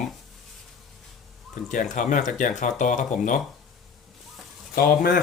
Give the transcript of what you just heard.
เพิ่นแจ้งข่าวมากก็แจ้งข่าวต่อครับผมเนาะ ต่อมา